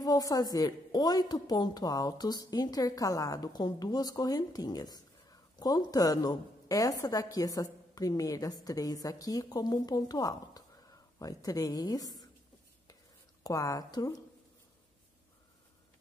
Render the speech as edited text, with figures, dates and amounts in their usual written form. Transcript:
Vou fazer 8 pontos altos intercalado com duas correntinhas, contando essa daqui, essas primeiras 3 aqui, como um ponto alto. Olha, 3, 4,